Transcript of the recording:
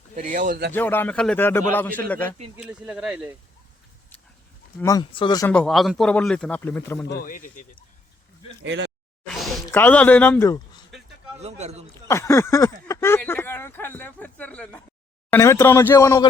तरी यावंच लागतं. जेवढं आम्ही खाल्ले त्या डबल अजून शिल्लक आहे. 3 किलो शिल्लक राहिले. मग सुदर्शन भाऊ, अजून पोरं बोलले ना आपले मित्रमंडळी. काय झालंय नामदेव? झूम कर, झूम. आणि मित्रांनो, जेवण वगैरे.